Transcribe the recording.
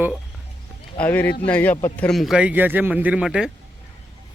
આવી રીતના અહીંયા પથ્થર મુકાઈ ગયા છે મંદિર માટે.